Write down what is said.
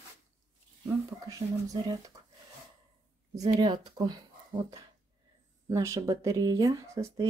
Ну, покажи нам зарядку. Зарядку. Вот наша батарея состоит.